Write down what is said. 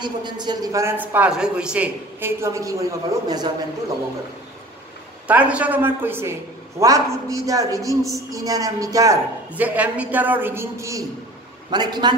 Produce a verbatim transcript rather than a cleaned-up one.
Potential difference পাছ হৈ গৈছে, সেইটো আমি কি কৰিব পাৰোঁ? মেজাৰমেণ্টটো ল'ব পাৰোঁ। তাৰপিছত আমাক কৈছে, what would be the readings in an ammeter? যে এমিটাৰৰ ৰিডিং কি, মানে কিমান।